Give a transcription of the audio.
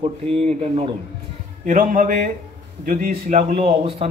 কঠিন, এটা নরম। এরমভাবে যদি শিলাগুলো অবস্থান।